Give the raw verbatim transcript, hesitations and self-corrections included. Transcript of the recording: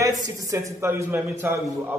Get sixty centimeter use my meter rule.